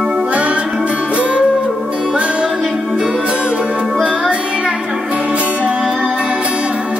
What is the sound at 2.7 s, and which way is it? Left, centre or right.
Music, centre.